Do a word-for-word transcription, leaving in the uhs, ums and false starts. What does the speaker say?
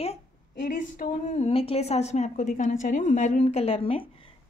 AD stone necklace आज मैं आपको दिखाना चाह रही हूँ मैरून कलर में।